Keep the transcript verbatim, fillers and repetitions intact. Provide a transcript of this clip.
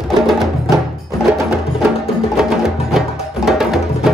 (no speech)